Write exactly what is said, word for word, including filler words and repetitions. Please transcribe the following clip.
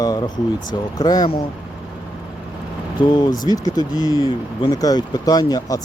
Рахується окремо. То звідки тоді виникають питання, а